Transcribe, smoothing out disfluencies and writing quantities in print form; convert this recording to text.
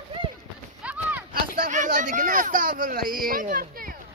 Astag'firullah degin, astag'firullah.